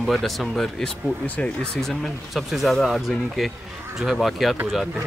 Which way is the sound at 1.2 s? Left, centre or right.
Left.